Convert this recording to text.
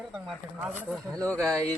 Hello guys.